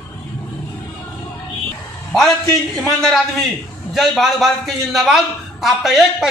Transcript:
भारत की ईमानदार आदमी, जय भारत, भारत की जिंदाबाद। आपका एक।